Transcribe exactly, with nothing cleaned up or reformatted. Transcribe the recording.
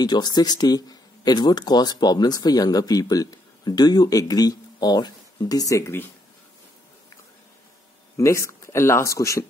Age of sixty, it would cause problems for younger people. Do you agree or disagree? Next and last question.